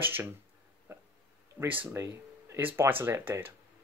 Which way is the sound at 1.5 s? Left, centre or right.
Right.